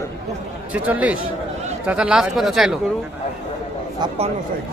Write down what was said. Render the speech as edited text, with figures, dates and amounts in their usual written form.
46। চাচা লাস্ট কত চাইলো? 56।